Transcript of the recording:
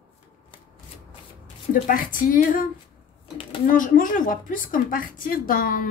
De partir. Non, moi, je le vois plus comme partir dans